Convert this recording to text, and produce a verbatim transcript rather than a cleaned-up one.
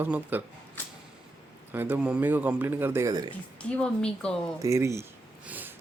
मत कर, नहीं तो मम्मी को कंप्लेंट कर देगा तेरे. किसकी मम्मी को? तेरी.